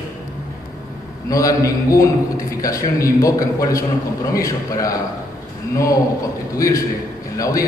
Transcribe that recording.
No dan ninguna justificación ni invocan cuáles son los compromisos para no constituirse en la audiencia.